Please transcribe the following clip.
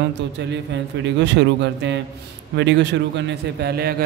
तो चलिए friends, video को शुरू करते हैं। वीडियो को शुरू करने से पहले अगर